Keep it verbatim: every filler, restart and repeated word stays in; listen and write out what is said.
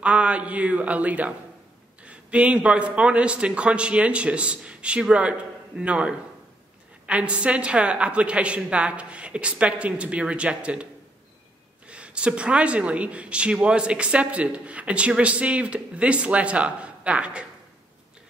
Are you a leader? Being both honest and conscientious, she wrote no, and sent her application back expecting to be rejected. Surprisingly, she was accepted and she received this letter back.